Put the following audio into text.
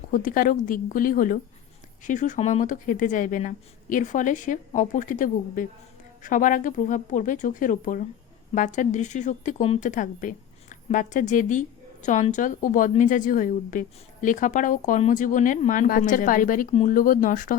ক্ষতিকারক দিকগুলি হলো, শিশু সময় মতো খেতে চাইবে না, এর ফলে সে অপুষ্টিতে ভুগবে। সবার আগে প্রভাব পড়বে চোখের ওপর, বাচ্চার দৃষ্টিশক্তি কমতে থাকবে, বাচ্চা জেদি, চঞ্চল ও বদমেজাজি হয়ে উঠবে, লেখাপড়া ও কর্মজীবনের মান কমে যাবে, পারিবারিক মূল্যবোধ নষ্ট।